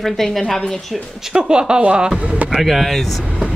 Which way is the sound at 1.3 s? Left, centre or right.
Centre.